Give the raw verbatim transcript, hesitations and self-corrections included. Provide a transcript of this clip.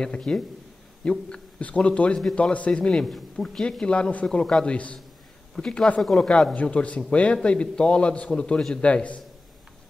Aqui, e o, os condutores bitola seis milímetros. Por que que lá não foi colocado isso? Por que que lá foi colocado disjuntor de cinquenta e bitola dos condutores de dez?